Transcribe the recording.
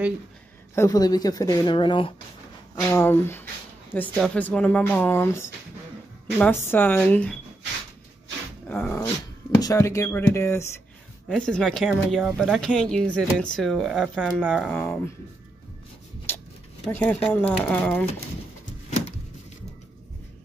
Hopefully we can fit it in the rental. This stuff is going to my mom's. My son. I'm trying to get rid of this. This is my camera, y'all, but I can't use it until I find my, I can't find my,